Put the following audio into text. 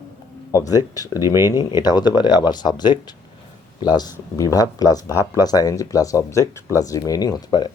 Object remaining এটা হতে পারে, আবার subject plus be verb plus verb plus ING plus object plus remaining হতে পারে।